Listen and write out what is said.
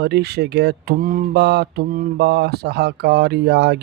ಪರೀಕ್ಷೆಗೆ ತುಂಬ ತುಂಬ ಸಹಕಾರಿಯಾಗಿ.